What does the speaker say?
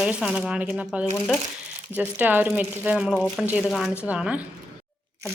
ആണ് കാണിക്കുന്നത്. അപ്പോൾ അതുകൊണ്ട് ജസ്റ്റ് ആ ഒരു മെറ്റീരിയൽ നമ്മൾ ഓപ്പൺ ചെയ്ത് കാണിച്ചതാണ്.